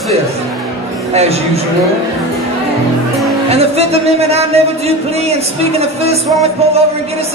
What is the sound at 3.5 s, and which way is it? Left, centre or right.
Music, centre.